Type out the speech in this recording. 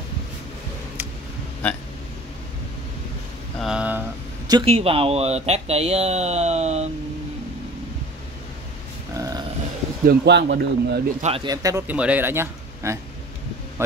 Đấy. Trước khi vào test cái đường quang và đường điện thoại thì em test nốt cái MD đã nhá. Đấy.